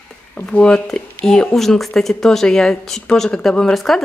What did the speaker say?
Вот. И ужин, кстати, тоже я чуть позже, когда будем раскладывать,